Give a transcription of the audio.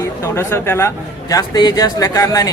थोडंसं त्याला जास्त एज असल्या कारणाने.